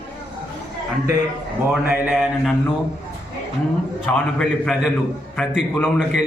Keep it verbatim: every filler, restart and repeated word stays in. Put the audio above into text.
అంటే బోండా ఐలయ్య అని నన్ను ఉమ్, చానుపల్లి ప్రజలు ప్రతి కులంలోకి.